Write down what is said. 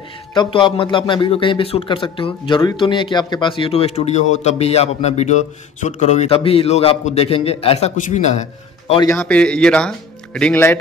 तब तो आप मतलब अपना वीडियो कहीं भी शूट कर सकते हो। जरूरी तो नहीं है कि आपके पास यूट्यूब स्टूडियो हो तब भी आप अपना वीडियो शूट करोगे तब भी लोग आपको देखेंगे, ऐसा कुछ भी ना है। और यहाँ पे ये रहा रिंग लाइट।